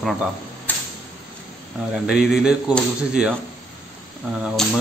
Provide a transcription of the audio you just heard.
കേട്ടോ. രണ്ട് രീതിയിൽ കൂവ കൃഷി ചെയ്യാം. ഒന്ന്.